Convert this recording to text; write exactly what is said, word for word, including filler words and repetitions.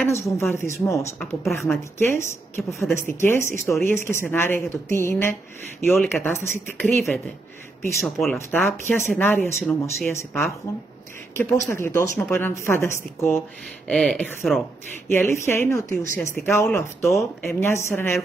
Ένας βομβαρδισμός από πραγματικές και από φανταστικές ιστορίες και σενάρια για το τι είναι η όλη κατάσταση, τι κρύβεται πίσω από όλα αυτά, ποια σενάρια συνωμοσίας υπάρχουν και πώς θα γλιτώσουμε από έναν φανταστικό ε, εχθρό. Η αλήθεια είναι ότι ουσιαστικά όλο αυτό ε, μοιάζει σαν ένα έργο.